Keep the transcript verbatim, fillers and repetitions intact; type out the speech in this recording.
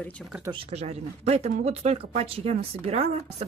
Чем картошечка жареная. Поэтому вот столько патчей я насобирала.